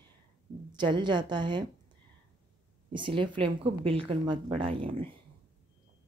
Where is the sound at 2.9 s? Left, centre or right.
Right.